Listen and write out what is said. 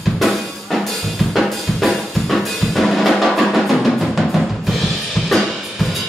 (no speech)